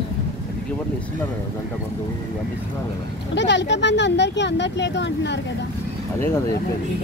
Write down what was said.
ఎందుకు ఎవరు ఇస్తున్నారు కదా, దళిత బంధువు ఇవన్నీ ఇస్తున్నారు కదా. అంటే దళిత బంధు అందరికీ అందట్లేదు అంటున్నారు కదా. అదే కదా చెప్పేది.